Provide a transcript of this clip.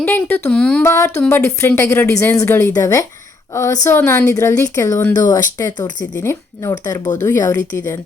Pendant ತುಂಬ ತುಂಬ different ಆಗಿರೋ ಡಿಸೈನ್ಸ್ಗಳಿದ್ದಾವೆ. ಸೊ ನಾನು ಇದರಲ್ಲಿ ಕೆಲವೊಂದು ಅಷ್ಟೇ ತೋರಿಸಿದ್ದೀನಿ. ನೋಡ್ತಾ ಇರ್ಬೋದು ಯಾವ ರೀತಿ ಇದೆ ಅಂತ.